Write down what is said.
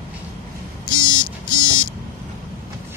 (no speech)